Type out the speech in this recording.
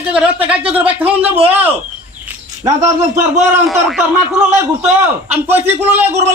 রক্ত কাজ করে বাইক থামন যাবো। না, তোর তোর বড় তোর তোর মা কুলো লাই ঘুরতো। আমি কইছি কোনো লাই ঘুরবো।